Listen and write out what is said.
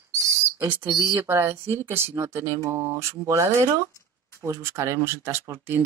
Este vídeo para decir que si no tenemos un voladero, pues buscaremos el transportín.